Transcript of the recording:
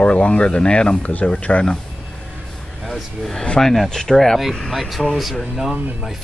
Hour longer than Adam because they were trying to find that strap. My toes are numb and my